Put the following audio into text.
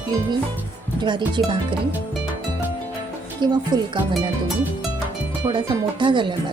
आपली ही ज्वारीची भाकरी किंवा फुलका म्हणा तुम्ही, थोडासा मोठा झाला.